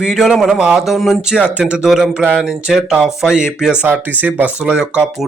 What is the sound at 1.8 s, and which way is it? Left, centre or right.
Speech, centre.